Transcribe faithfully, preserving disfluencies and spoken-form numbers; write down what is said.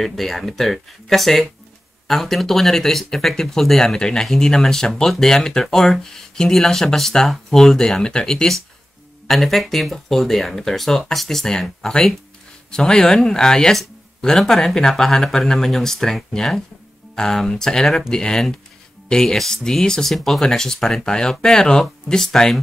Diameter. Kasi, ang tinutukoy na rito is effective hole diameter na hindi naman siya bolt diameter or hindi lang siya basta hole diameter. It is an effective hole diameter. So, as it is na yan. Okay? So, ngayon, uh, yes, ganun pa rin. Pinapahanap pa rin naman yung strength niya um, sa L R F D and A S D. So, simple connections pa rin tayo. Pero, this time,